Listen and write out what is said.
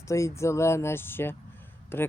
Стоїть зелена ще.